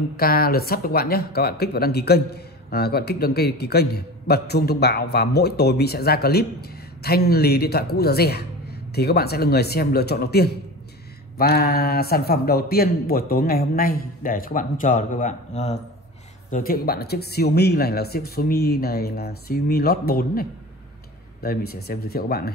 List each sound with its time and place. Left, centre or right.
0.2 s speech: left